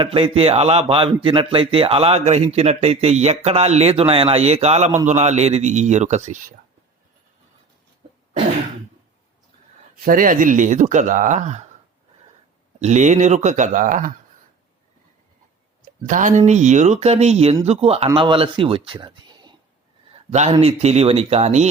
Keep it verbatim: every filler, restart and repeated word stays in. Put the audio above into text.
నట్లయితే, అలా భావించినట్లయితే, అలా గ్రహించినట్లయితే ఎక్కడా లేదు నాయన, ఏ కాలమందునా లేనిది ఈ ఎరుక శిష్య. సరే, అది లేదు కదా, లేనెరుక కదా, దానిని ఎరుకని ఎందుకు అనవలసి వచ్చినది? దానిని తెలివని కానీ.